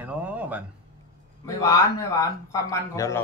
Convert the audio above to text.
เนาะมัน ไม่หวานไม่หวานความมันของ เดี๋ยวเรา